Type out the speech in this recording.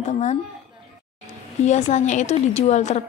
Teman-teman. Hiasannya itu dijual.